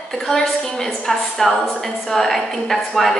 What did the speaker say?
The color scheme is pastels, and so I think that's why